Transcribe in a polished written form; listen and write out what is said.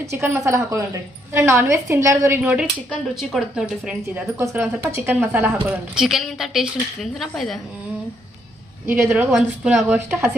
Chicken masala ಹಾಕೊಳ್ಳೋಣ್ರಿ. ಅಂದ್ರೆ non veg ತಿನ್ಲಾರ್ದವ್ರಿಗೆ ನೋಡ್ರಿ, chicken ರುಚಿ ಕೊಡುತ್ತೆ ನೋಡ್ರಿ ಫ್ರೆಂಡ್ಸ್ ಇದು. ಅದಕ್ಕೋಸ್ಕರ ಒಂದ್ ಸ್ವಲ್ಪ ಚಿಕನ್ ಮಸಾಲ ಹಾಕೊಳ್ಳೋಣ್ರಿ. ಚಿಕನ್ಗಿಂತ ಟೇಸ್ಟ್ ಇರ್ತೇನಪ್ಪ ಇದು. ಈಗ ಇದ್ರೊಳಗೆ ಒಂದು ಸ್ಪೂನ್ ಆಗುವಷ್ಟು ಹಸಿ.